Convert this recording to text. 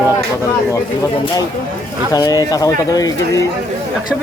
বাজারে কোনো অস্থির বাজার নাই। এখানে কাঁচামরিচ কত করে কেজি?